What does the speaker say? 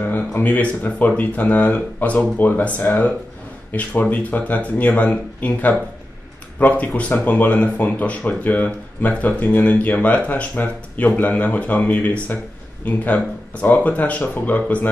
a művészetre fordítanál, azokból veszel, és fordítva, tehát nyilván inkább praktikus szempontból lenne fontos, hogy megtörténjen egy ilyen váltás, mert jobb lenne, hogyha a művészek inkább az alkotással foglalkoznának.